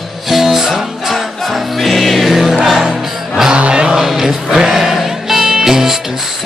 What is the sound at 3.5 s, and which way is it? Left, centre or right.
Music, right.